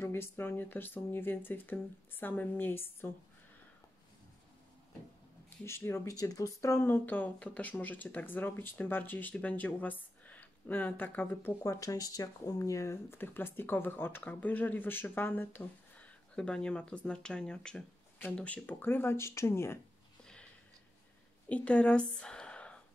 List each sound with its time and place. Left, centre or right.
0.0 s speech: left
5.7 s speech: left
6.0 s speech: left
6.8 s speech: left
11.6 s speech: left
16.3 s speech: centre; by 19.8 s left
21.5 s a woman's voice: centre